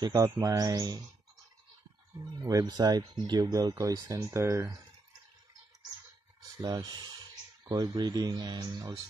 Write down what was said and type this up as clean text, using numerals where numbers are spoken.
Check out my website, Giobel Koi Center slash koi breeding, and also